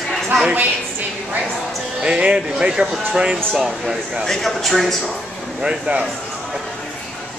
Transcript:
Tom Waits, Davy Bryson. Hey Andy, make up a train song right now. Make up a train song. Right now.